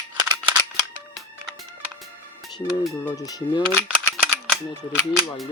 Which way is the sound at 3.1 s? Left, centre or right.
Centre.